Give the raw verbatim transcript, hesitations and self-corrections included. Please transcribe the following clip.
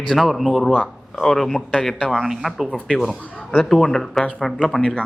ஒரு நூறுரூவா. ஒரு முட்டை கிட்ட வாங்கினீங்கன்னா டூ ஃபிஃப்டி வரும். அதை two hundred price பாயிண்ட்டில் பண்ணியிருக்காங்க.